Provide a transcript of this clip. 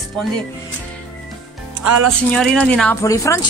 Rispondi alla signorina di Napoli.